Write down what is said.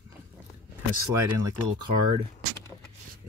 Kind of slide in like a little card.